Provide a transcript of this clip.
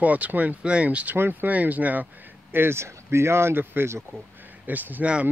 Called twin flames. Twin flames now is beyond the physical. It's now.